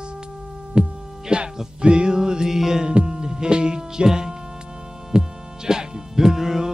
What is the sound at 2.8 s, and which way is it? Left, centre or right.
Music, right.